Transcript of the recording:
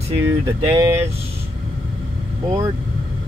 To the dashboard.